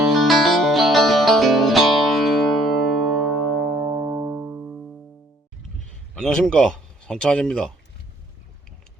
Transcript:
안녕하십니까, 산차아재입니다.